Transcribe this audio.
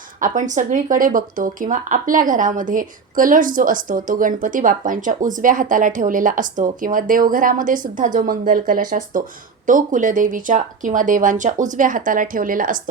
आपण सगळीकडे बघतो किंवा आपल्या घरामध्ये कलश जो असतो तो गणपती बाप्पांच्या उजव्या हाताला ठेवलेला असतो किंवा देवघरामध्ये सुद्धा जो मंगल कलश असतो तो कुलदेवीच्या किंवा देवांच्या उजव्या हाताला ठेवलेला असतो.